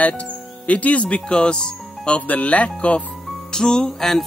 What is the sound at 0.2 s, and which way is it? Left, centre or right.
Speech, left.